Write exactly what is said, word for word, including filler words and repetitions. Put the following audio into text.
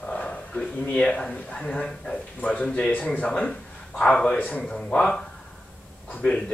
어, 그 임의의 한, 한, 한 뭐 존재의 생성은 과거의 생성과 구별되.